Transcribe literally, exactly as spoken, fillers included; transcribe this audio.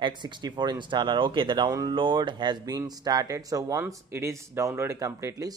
x sixty-four installer. Okay, the download has been started. So once it is downloaded completely,